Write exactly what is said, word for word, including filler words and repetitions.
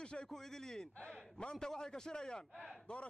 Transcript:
Shay ku idil yihiin maanta waxay ka shirayaan.